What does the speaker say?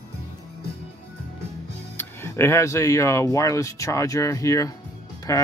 It has a wireless charger here.